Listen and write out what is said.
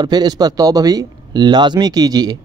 और फिर इस पर तौबा भी लाजमी कीजिए।